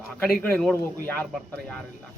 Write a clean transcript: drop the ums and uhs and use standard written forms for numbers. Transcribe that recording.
ಆ ಕಡೆ ಈ ಕಡೆ ನೋಡ್ಬೇಕು, ಯಾರು ಬರ್ತಾರೆ ಯಾರಿಲ್ಲ.